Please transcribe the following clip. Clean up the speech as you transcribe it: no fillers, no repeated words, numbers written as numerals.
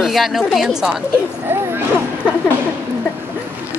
You got no pants on.